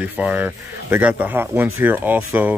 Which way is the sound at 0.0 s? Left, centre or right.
Centre.